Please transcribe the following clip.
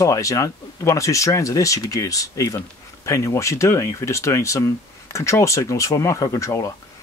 Size, you know, one or two strands of this you could use even, depending on what you're doing. If you're just doing some control signals for a microcontroller.